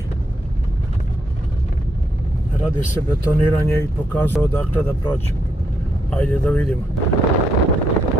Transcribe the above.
Radi se betoniranje i pokazao odakle da prođem. Ajde da vidimo.